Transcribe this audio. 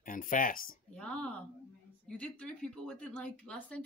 And fast. Yeah. You did three people within like less than